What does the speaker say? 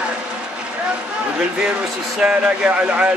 وبالفيروس السارة قاع العالم.